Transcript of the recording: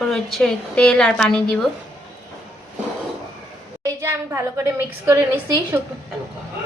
হচ্ছে তেল আর পানি দিব। এই যে আমি ভালো করে মিক্স করে নিছি।